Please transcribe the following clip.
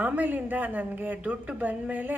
ಆಮೇಲಿಂದ ನನಗೆ ದುಡ್ಡು ಬಂದಮೇಲೆ.